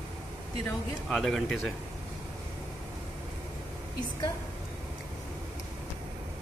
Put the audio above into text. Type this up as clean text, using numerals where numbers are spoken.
तेरा हो गया? आधे घंटे से। इसका?